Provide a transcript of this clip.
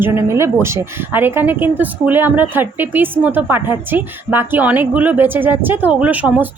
তিনজনে মিলে বসে। আর এখানে কিন্তু স্কুলে আমরা 30 পিস মতো পাঠাচ্ছি, বাকি অনেকগুলো বেঁচে যাচ্ছে, তো ওগুলো সমস্ত।